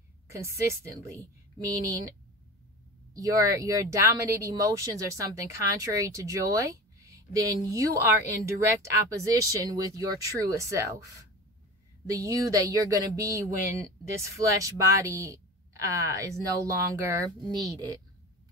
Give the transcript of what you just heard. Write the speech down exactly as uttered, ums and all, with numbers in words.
Consistently, meaning your, your dominant emotions are something contrary to joy, then you are in direct opposition with your truest self, the you that you're gonna be when this flesh body, uh, is no longer needed.